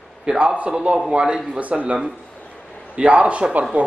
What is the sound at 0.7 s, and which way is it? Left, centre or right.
Speech, centre.